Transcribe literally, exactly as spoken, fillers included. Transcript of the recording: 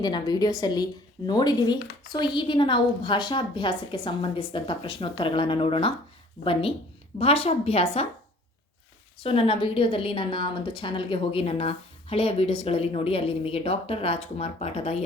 ಹಿಂದಿನ ವೀಡಿಯೋಸಲ್ಲಿ ನೋಡಿದ್ದೀವಿ. ಸೊ ಈ ದಿನ ನಾವು ಭಾಷಾಭ್ಯಾಸಕ್ಕೆ ಸಂಬಂಧಿಸಿದಂಥ ಪ್ರಶ್ನೋತ್ತರಗಳನ್ನು ನೋಡೋಣ ಬನ್ನಿ. ಭಾಷಾಭ್ಯಾಸ. ಸೊ ನನ್ನ ವಿಡಿಯೋದಲ್ಲಿ ನನ್ನ ಒಂದು ಚಾನಲ್ಗೆ ಹೋಗಿ ನನ್ನ ಹಳೆಯ ವೀಡಿಯೋಸ್ಗಳಲ್ಲಿ ನೋಡಿ, ಅಲ್ಲಿ ನಿಮಗೆ ಡಾಕ್ಟರ್ ರಾಜ್ಕುಮಾರ್ ಪಾಠದ.